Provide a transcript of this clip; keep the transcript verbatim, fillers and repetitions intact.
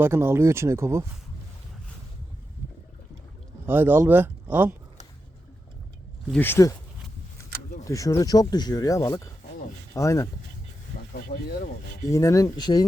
Bakın alıyor çinekopu. Haydi al be. Al. Düştü. Düşürdü. Çok düşüyor ya balık. Allah Allah. Aynen. Ben kafayı yerim o zaman. İğnenin şeyin.